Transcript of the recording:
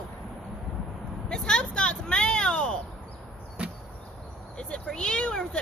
Miss Hope's got some mail. Is it for you or is it